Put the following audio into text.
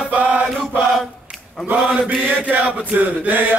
Phi Nu Pi. I'm gonna be a Kappa till the day.